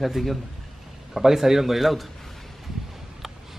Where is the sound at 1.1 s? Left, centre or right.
Centre.